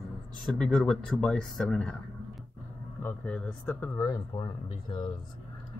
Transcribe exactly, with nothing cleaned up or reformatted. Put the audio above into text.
Should be good with two by seven and a half. Okay, this step is very important because.